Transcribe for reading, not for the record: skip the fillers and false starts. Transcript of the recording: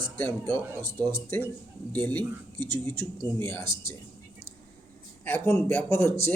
টাইমটাও আস্তে আস্তে ডেলি কিছু কিছু কমে আসছে। এখন ব্যাপার হচ্ছে,